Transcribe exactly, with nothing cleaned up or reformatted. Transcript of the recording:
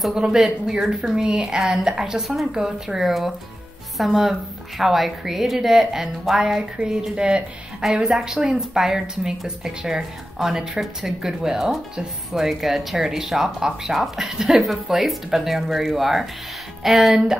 It's a little bit weird for me, and I just want to go through some of how I created it and why I created it. I was actually inspired to make this picture on a trip to Goodwill, just like a charity shop, op shop type of place, depending on where you are. And